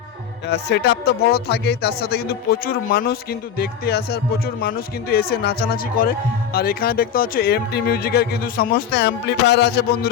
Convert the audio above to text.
Set up তো বড় থাকেই, তার সাথে কিন্তু প্রচুর মানুষ কিন্তু দেখতে আসে আর প্রচুর মানুষ কিন্তু এসে নাচানাচি করে। আর এখানে দেখতে পাচ্ছ এমটি মিউজিকের কিন্তু সমস্ত অ্যাম্পলিফায়ার আছে বন্ধুরা।